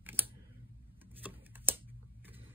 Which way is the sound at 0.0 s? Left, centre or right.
Centre.